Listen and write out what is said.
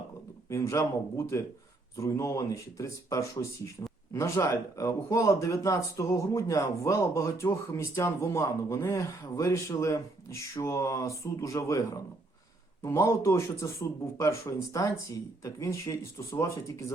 Він вже мав бути зруйнований ще 31 січня. На жаль, ухвала 19 грудня ввела багатьох містян в оману. Вони вирішили, що суд уже виграно. Ну, мало того, що це суд був першої інстанції, так він ще і стосувався тільки.